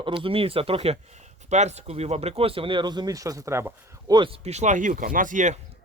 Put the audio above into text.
Розуміються трохи в персикові, в абрикосі, вони розуміють, що це треба. Ось пішла гілка. У нас є.